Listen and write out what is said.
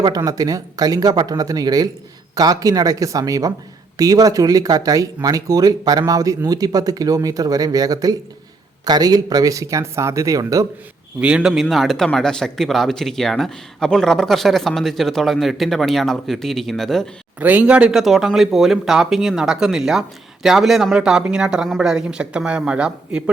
പട്ടണത്തിന് കലിംഗ പട്ടണത്തിന് ഇടയിൽ കാക്കിനടയ്ക്ക് സമീപം തീവ്ര ചുഴലിക്കാറ്റായി മണിക്കൂറിൽ പരമാവധി 110 കിലോമീറ്റർ വരെ വേഗത്തിൽ കരയിൽ പ്രവേശിക്കാൻ സാധ്യതയുണ്ട്. വീണ്ടും ഇന്ന് അടുത്ത മഴ ശക്തി പ്രാപിച്ചിരിക്കുകയാണ്. അപ്പോൾ റബ്ബർ കർഷകരെ സംബന്ധിച്ചിടത്തോളം ഇന്ന് 8ൻ്റെ പണിയാണ് അവർക്ക് കിട്ടിയിരിക്കുന്നത്. റെയിൻ ഗാർഡ് ഇട്ട തോട്ടങ്ങളിൽ പോലും ടാപ്പിംഗ് നടക്കുന്നില്ല. രാവിലെ നമ്മൾ ടാപ്പിങ്ങിനായിട്ട് ഇറങ്ങുമ്പോഴായിരിക്കും ശക്തമായ മഴ.